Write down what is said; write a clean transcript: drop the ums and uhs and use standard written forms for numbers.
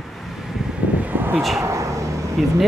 Which you've never